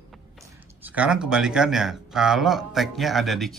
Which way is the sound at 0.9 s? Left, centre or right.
Centre.